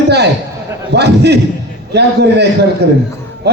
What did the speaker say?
তাই ভাই, খেয়াল করি নাই, খেয়াল করি।